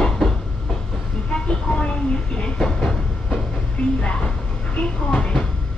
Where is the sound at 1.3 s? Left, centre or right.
Left.